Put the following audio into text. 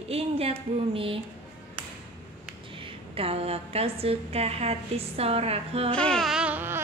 Injak bumi. Kalau kau suka hati sorak hore.